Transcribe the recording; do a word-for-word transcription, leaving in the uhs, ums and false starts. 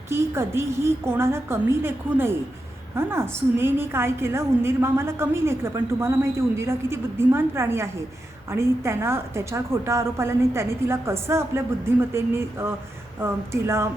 की कधीही कोणाला कमी लेखू नये. हा ना, सुनेने काय केलं? उंदीर मामाला कमी लेखलं. पण तुम्हाला माहिती आहे उंदीर हा किती बुद्धिमान प्राणी आहे आणि त्यांना त्याच्या खोटा आरोप आल्याने त्याने तिला कसं आपल्या बुद्धिमत्तेने तिला.